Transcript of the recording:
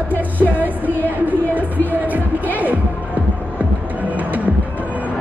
Texture is clear, I'm here, fear, help me get it.